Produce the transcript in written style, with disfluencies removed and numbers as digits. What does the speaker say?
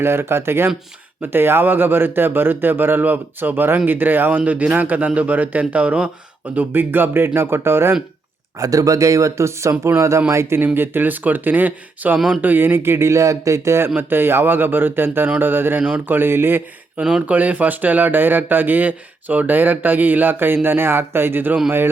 ಮಹಿಳೆಯರ ಖಾತೆಗೆ. ಮತ್ತು ಯಾವಾಗ ಬರುತ್ತೆ, ಬರುತ್ತೆ ಬರಲ್ವ, ಸೊ ಬರಂಗಿದ್ರೆ ಯಾವೊಂದು ದಿನಾಂಕದಂದು ಬರುತ್ತೆ ಅಂತ ಅವರು ಒಂದು ಬಿಗ್ ಅಪ್ಡೇಟ್ನ ಕೊಟ್ಟವ್ರೆ. ಅದ್ರ ಬಗ್ಗೆ ಇವತ್ತು ಸಂಪೂರ್ಣವಾದ ಮಾಹಿತಿ ನಿಮಗೆ ತಿಳಿಸ್ಕೊಡ್ತೀನಿ. ಸೊ ಅಮೌಂಟು ಏನಕ್ಕೆ ಡಿಲೇ ಆಗ್ತೈತೆ ಮತ್ತು ಯಾವಾಗ ಬರುತ್ತೆ ಅಂತ ನೋಡೋದಾದರೆ ನೋಡ್ಕೊಳ್ಳಿ ಇಲ್ಲಿ. ಸೊ ನೋಡ್ಕೊಳ್ಳಿ, ಫಸ್ಟ್ ಎಲ್ಲ ಡೈರೆಕ್ಟಾಗಿ ಇಲಾಖೆಯಿಂದನೇ ಹಾಕ್ತಾ ಇದ್ದಿದ್ರು ಮಹಿಳಾ.